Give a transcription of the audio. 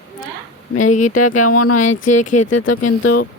ম্যাগিটা কেমন হয়েছে খেতে তো কিন্তু।